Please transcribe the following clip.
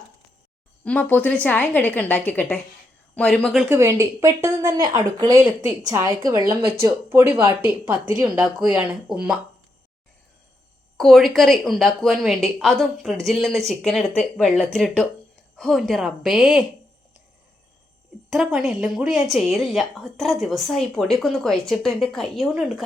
ഉമ്മ അപ്പോത്തിന് ചായം കടിയൊക്കെ ഉണ്ടാക്കിക്കട്ടെ. മരുമകൾക്ക് വേണ്ടി പെട്ടെന്ന് തന്നെ അടുക്കളയിലെത്തി ചായക്ക് വെള്ളം വെച്ചു പൊടി വാട്ടി പത്തിരി ഉണ്ടാക്കുകയാണ് ഉമ്മ. കോഴിക്കറി ഉണ്ടാക്കുവാൻ വേണ്ടി അതും ഫ്രിഡ്ജിൽ നിന്ന് ചിക്കൻ എടുത്ത് വെള്ളത്തിലിട്ടു. ഹോ എന്റെ റബ്ബേ, ഇത്ര പണി എല്ലാം കൂടി ഞാൻ ചെയ്യലില്ല. എത്ര ദിവസമായി പൊടിയൊക്കെ ഒന്ന് കുഴച്ചിട്ട് എന്റെ കൈ കൊണ്ടുണ്ട്.